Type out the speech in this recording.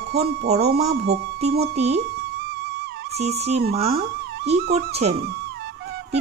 তখন পরমা ভক্তিমতী শ্রী শ্রী মা কি করছেন?